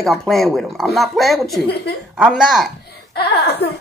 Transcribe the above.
I'm playing with him. I'm not playing with you. I'm not.